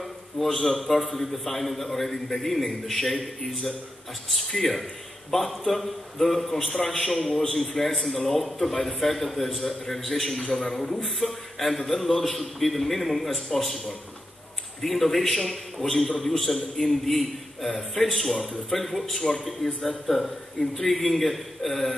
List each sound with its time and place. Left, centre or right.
0.4 s a man's voice: centre